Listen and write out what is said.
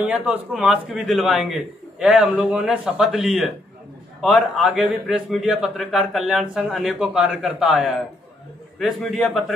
है तो उसको मास्क भी दिलवाएंगे। यह हम लोगों ने शपथ ली है और आगे भी प्रेस मीडिया पत्रकार कल्याण संघ अनेकों कार्य करता आया है। प्रेस मीडिया पत्रकार।